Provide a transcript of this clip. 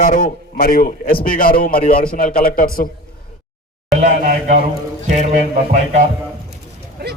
గారు మరియు ఎస్పీ గారు మరియు అడిషనల్ కలెక్టర్స్ నాయక్ గారు, చైర్మన్ the TRICOR.